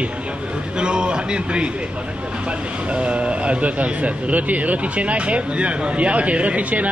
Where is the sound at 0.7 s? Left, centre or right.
Right.